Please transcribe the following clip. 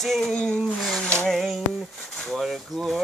Sing in the rain, what a glorious.